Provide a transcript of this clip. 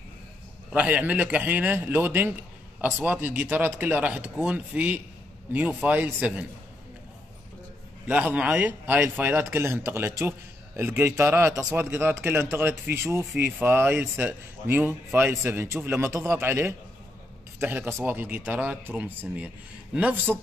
راح يعمل لك الحين loading، أصوات الجيتارات كلها راح تكون في new file 7. لاحظ معاي، هاي الفايلات كلها انتقلت. شوف الجيتارات، أصوات الجيتارات كلها انتقلت في شو؟ في new file 7. شوف لما تضغط عليه تفتح لك أصوات الجيتارات تروم تسميها نفس.